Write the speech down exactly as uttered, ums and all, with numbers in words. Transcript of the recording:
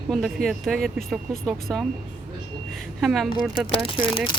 Bunun da fiyatı yetmiş dokuz doksan. Hemen burada da şöyle.